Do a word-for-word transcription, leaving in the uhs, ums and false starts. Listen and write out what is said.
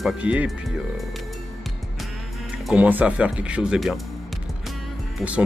Papier et puis euh, commencer à faire quelque chose de bien pour son.